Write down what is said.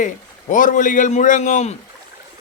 പോർവിളികൾ മുഴങ്ങും.